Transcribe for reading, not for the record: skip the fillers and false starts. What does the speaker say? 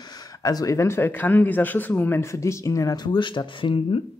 Also eventuell kann dieser Schlüsselmoment für dich in der Natur stattfinden.